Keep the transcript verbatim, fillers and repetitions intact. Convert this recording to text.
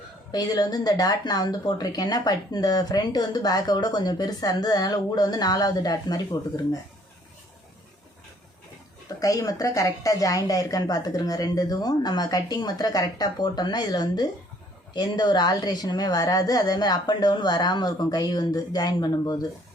இப்போ இதில் வந்து இந்த டாட் நான் வந்து போட்டிருக்கேன்னா, பட் இந்த ஃப்ரண்ட்டு வந்து பேக்கை விட கொஞ்சம் பெருசாக இருந்தது, அதனால் ஊட வந்து நாலாவது டாட் மாதிரி போட்டுக்கிறோங்க. இப்போ கை மாத்திரம் கரெக்டாக ஜாயிண்ட் ஆயிருக்கான்னு பார்த்துக்கிறோங்க. ரெண்டு இதுவும் நம்ம கட்டிங் மாத்திரம் கரெக்டாக போட்டோம்னா இதில் வந்து எந்த ஒரு ஆல்ட்ரேஷனுமே வராது. அதே மாதிரி up and down வராமல் இருக்கும் கை வந்து ஜாயின் பண்ணும்போது.